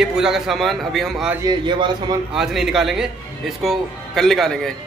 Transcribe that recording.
ये पूजा का सामान अभी हम आज ये वाला सामान आज नहीं निकालेंगे, इसको कल निकालेंगे।